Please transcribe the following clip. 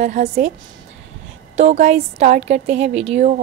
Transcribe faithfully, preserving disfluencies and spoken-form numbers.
तरह से। तो गाइस स्टार्ट करते हैं वीडियो।